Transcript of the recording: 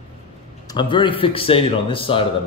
I'm very fixated on this side of the